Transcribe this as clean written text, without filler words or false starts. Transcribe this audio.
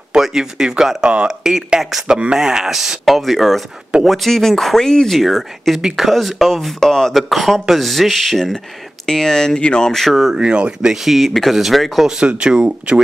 But you've got 8x the mass of the Earth. But what's even crazier is because of the composition and, you know, I'm sure, you know, the heat, because it's very close to